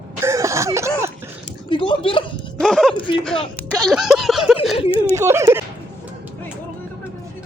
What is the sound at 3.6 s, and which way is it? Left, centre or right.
Music, centre.